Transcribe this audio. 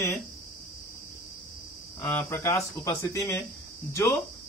में जो।